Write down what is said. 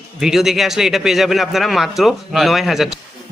Video দেখে আসলে এটা পেয়ে যাবেন আপনারা মাত্র 9,000।